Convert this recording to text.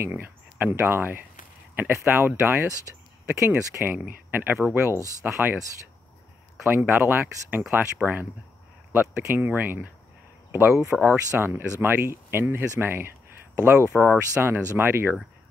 And die. And if thou diest, the king is king, and ever wills the highest. Clang battle-axe and clash brand, let the king reign. Blow, for our sun is mighty in his may. Blow, for our sun is mightier.